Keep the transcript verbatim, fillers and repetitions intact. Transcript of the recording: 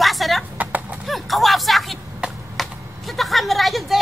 ده قواب ساكت. تخمر راجل زي.